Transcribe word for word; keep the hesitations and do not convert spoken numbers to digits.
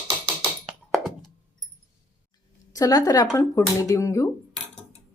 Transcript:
चला तर आपण फोडणी देऊन घेऊ.